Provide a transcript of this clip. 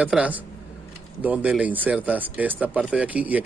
Atrás, donde le insertas esta parte de aquí y aquí.